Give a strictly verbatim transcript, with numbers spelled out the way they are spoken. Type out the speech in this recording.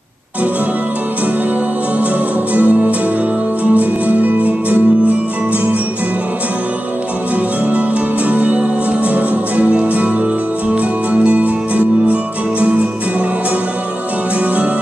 (no speech)